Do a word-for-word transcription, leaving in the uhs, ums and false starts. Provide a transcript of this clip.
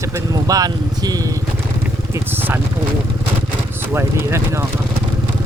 จะเป็นหมู่บ้านที่ ติดสันภู สวยดีนะพี่น้องครับ